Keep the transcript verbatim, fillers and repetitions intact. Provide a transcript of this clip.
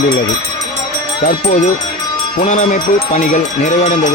உள்ளது. தற்போது புனரமைப்பு பணிகள் நிறைவடைந்தது.